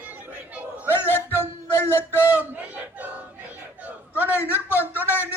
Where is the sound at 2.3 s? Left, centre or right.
Right.